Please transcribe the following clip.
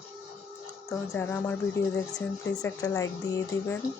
তো যারা আমার ভিডিও দেখছেন প্লিজ একটা লাইক দিয়ে দিবেন।